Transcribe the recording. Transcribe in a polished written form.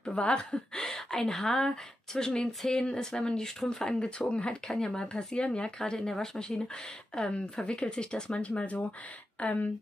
Bewahre, ein Haar zwischen den Zähnen ist, wenn man die Strümpfe angezogen hat, kann ja mal passieren, ja, gerade in der Waschmaschine verwickelt sich das manchmal so.